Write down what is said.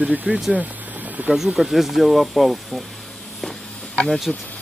Перекрытие. Покажу, как я сделал опалубку. Значит,